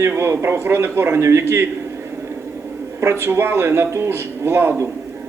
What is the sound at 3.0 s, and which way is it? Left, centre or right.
A man's voice, right.